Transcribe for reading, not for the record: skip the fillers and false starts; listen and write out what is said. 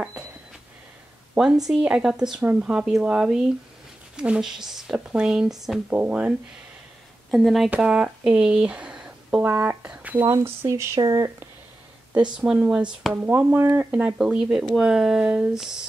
Onesie, I got this from Hobby Lobby, and it's just a plain simple one. And then I got a black long sleeve shirt. This one was from Walmart, and I believe it was